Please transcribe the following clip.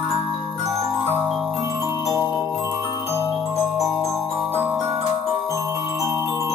(no speech)